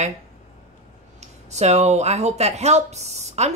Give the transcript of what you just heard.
So I hope that helps. I'm